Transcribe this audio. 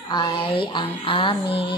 Ay ang aming